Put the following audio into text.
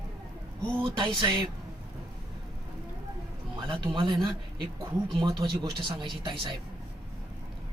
हो ताईसाहेब, मला तुम्हाला आहे ना एक खूप महत्वाची गोष्ट सांगायची ताईसाहेब.